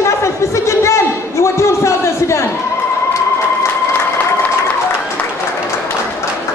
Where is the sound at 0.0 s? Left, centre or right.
Left.